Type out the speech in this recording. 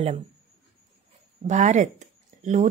Bharat.